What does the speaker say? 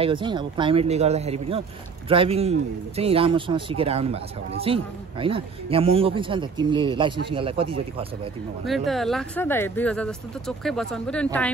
चाहिँ अब क्लाइमेटले गर्दाखेरि पनि हो, ड्राइभिङ चाहिँ राम्रोसँग सिकेर आउनु भएको छ भने चाहिँ होइन, यहाँ महँगो पनि छ नि त। तिमीले लाइसेन्स निकाल्दा कति जति खर्च भयो तिम्रो? मेरो त लाग्छ दाइ 2000 जस्तो त चोखै बचाउनु पऱ्यो। अनि टाइम।